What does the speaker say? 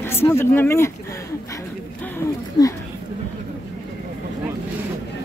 Смотрит на меня.